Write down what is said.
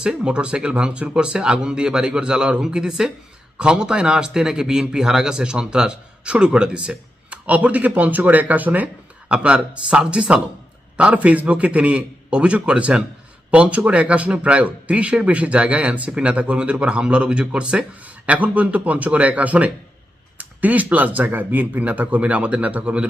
Motorcycle ভাঙচুর করছে, আগুন দিয়ে বাড়িঘর জ্বালানোর হুমকি দিছে। ক্ষমতায় না আসতে নাকি বিএনপি হারাগাছে সন্ত্রাস শুরু করে দিছে। অপরদিকে পঞ্চগড় এক আসনে আপনার সার্জিস আলম তার ফেসবুকে তিনি অভিযোগ করেছেন, পঞ্চগড় এক আসনে প্রায় 30-এর বেশি জায়গায় এনসিপি নেতাকর্মীদের উপর হামলার অভিযোগ করছে। এখন পর্যন্ত পঞ্চগড় এক আসনে 30+ জায়গায় বিএনপির নেতাকর্মীরা আমাদের নেতাকর্মীদের।